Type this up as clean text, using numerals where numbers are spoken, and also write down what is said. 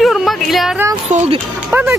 Diyorum bak ileriden sol diyor. Bana.